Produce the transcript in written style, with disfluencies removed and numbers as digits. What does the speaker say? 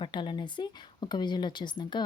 పట్టాలనేసి ఒక విజిల్ వచ్చేసినాక.